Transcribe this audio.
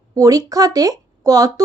পরীক্ষাতে কত